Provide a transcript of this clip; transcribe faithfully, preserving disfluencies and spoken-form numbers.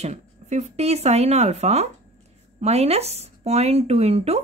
Fifty sine alpha minus point two into.